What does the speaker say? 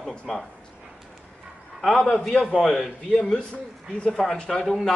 Ordnungsmacht. Aber wir müssen diese Veranstaltungen